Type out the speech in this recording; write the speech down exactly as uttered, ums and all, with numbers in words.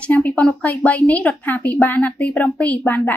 ឆ្នាំពីរពាន់ម្ភៃបីនេះ រដ្ឋាភិបាលអាណត្តិទីប្រាំពីរបានដាក់